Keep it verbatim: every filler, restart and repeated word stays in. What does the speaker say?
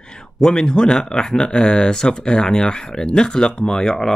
ومن هنا راح سوف يعني راح نخلق ما يعرف.